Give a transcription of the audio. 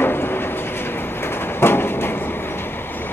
(no speech)